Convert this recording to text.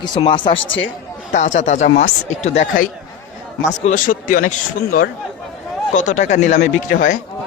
কিছু মাছ আসছে, তাজা তাজা মাছ, একটু দেখাই। মাছগুলো সত্যি অনেক সুন্দর। কত টাকা নিলামে বিক্রি হয়?